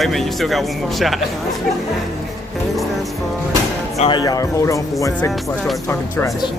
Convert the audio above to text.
Wait a minute, you still got one more shot. All right, you all, hold on for 1 second before I start talking trash.